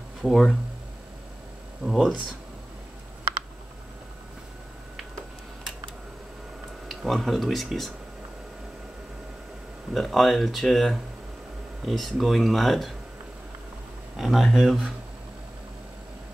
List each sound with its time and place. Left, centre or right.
0.2 s speech: centre
1.9 s speech: centre
6.9 s speech: centre
9.9 s speech: centre
14.1 s speech: centre